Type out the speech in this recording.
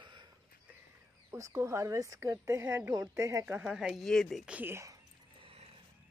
उसको हार्वेस्ट करते हैं, ढूंढते हैं कहाँ है। ये देखिए।